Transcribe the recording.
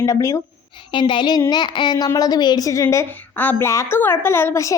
BMW. എന്തായാലും ഇന്ന് നമ്മളത് മേടിച്ചിട്ടുണ്ട്. ആ ബ്ലാക്ക് കുഴപ്പമില്ലാതെ, പക്ഷേ.